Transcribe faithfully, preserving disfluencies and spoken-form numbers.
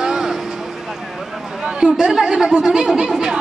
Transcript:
क्यों डर लगे मैं भूतनी हूँ?